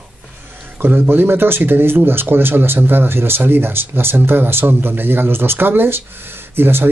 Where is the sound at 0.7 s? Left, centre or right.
Right.